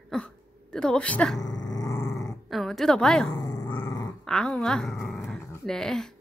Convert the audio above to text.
뜯어봅시다. 뜯어봐요. 아우, 아. 네.